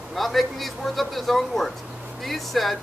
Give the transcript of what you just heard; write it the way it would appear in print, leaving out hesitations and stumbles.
I'm not making these words up, his own words. He said,